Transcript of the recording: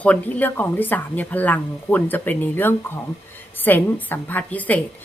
คนที่เลือกกองที่3เนี่ยพลังของคุณจะเป็นในเรื่องของเซนส์สัมผัสพิเศษ